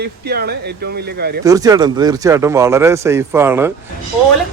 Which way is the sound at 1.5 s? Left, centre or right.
Centre.